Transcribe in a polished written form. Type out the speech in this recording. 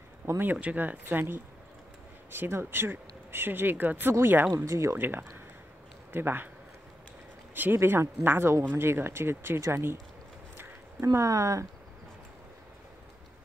我们有这个专利，谁都是这个自古以来我们就有这个，对吧？谁也别想拿走我们这个专利。那么。